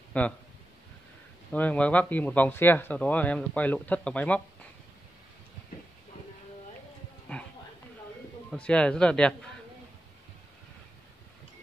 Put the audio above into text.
Rồi mời bác đi một vòng xe, sau đó em sẽ quay nội thất và máy móc. Con xe này rất là đẹp.